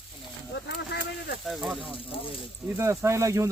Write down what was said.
इथं सायला घेऊन.